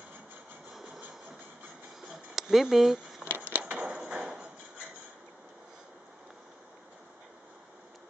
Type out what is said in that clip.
Bébé.